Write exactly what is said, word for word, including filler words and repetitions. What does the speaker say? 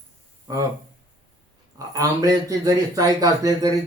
अ, आंबळ्याचे जरी स्थायिक असले तरी.